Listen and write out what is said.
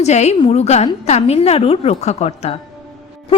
অনুযায়ী মুরুগান তামিলনাড়ুর রক্ষাকর্তা।